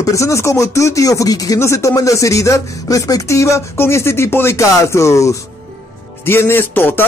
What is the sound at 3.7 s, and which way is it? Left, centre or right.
Speech, left.